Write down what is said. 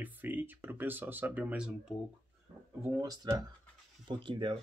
Fake, para o pessoal saber mais um pouco. Eu vou mostrar um pouquinho dela.